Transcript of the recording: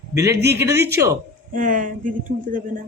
Blade দিয়ে কেটে দিচ্ছ? হ্যাঁ, দিদি তুলতে দেবে না।